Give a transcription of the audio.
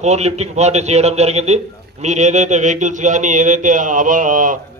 4 lifting parties చేయడం జరిగింది. మీరు ఏదైతే వెహికల్స్ కానీ ఏదైతే.